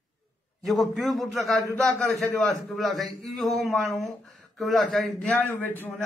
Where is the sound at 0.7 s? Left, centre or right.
Centre.